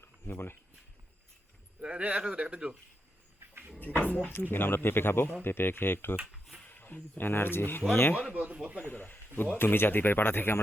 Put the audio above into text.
নিব না। এখানে আমরা পেঁপে খাবো, পেঁপে খেয়ে একটু এনার্জি নিয়ে উদ্যমী জাতি পাড়া থেকে আমরা।